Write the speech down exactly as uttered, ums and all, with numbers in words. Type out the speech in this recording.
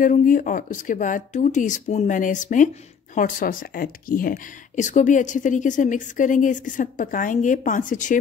करूँगी और उसके बाद टू टीस्पून मैंने इसमें hot sauce add की है। इसको भी अच्छे तरीके से मिक्स करेंगे, इसके साथ पकाएंगे पाँच से छः।